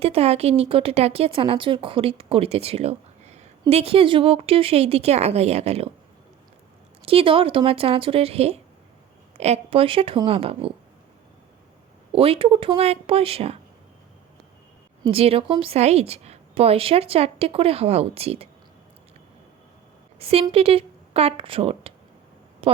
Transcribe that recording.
তাহাকে নিকটে ডাকিয়া চানাচুর খরিদ করিতেছিল। দেখিয়া যুবকটিও সেই দিকে আগাইয়া গেল। কি দর তোমার চানাচুরের হে? 1 পয়সা ঠোঙা বাবু। ওইটুকু ঠোঙা 1 পয়সা? যেরকম সাইজ, পয়সার 4টে করে হওয়া উচিত। সিম্পলিটির কাটথ্রোট।